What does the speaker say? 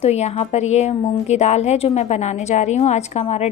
तो यहाँ पर ये मूंग की दाल है जो मैं बनाने जा रही हूँ। आज का हमारा